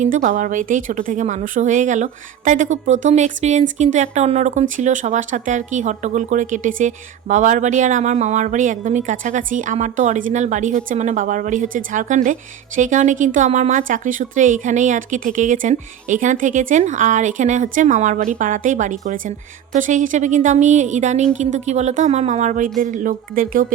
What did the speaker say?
কিন্তু বাবার বাড়িতেই ছোটো থেকে মানুষও হয়ে গেল। তাই দেখো প্রথম এক্সপিরিয়েন্স কিন্তু একটা অন্যরকম ছিল, সবার সাথে আর কি হট্টগোল করে কেটেছে। বাবার বাড়ি আর আমার মামার বাড়ি একদমই কাছাকাছি। আমার তো অরিজিনাল বাড়ি হচ্ছে মানে বাবার বাড়ি হচ্ছে ঝাড়খণ্ডে, সেই কারণে কিন্তু আমার মা চাকরি সূত্রে এইখানেই আর কি থেকে গেছেন, এখানে থেকেছেন। আর এখানে হচ্ছে মামার বাড়ি পাড়াতেই বাড়ি করেছেন। তো সেই হিসেবে কিন্তু আমি ইদানিং কিন্তু কি বলতো আমার মামার বাড়িদের লোকদেরকেও।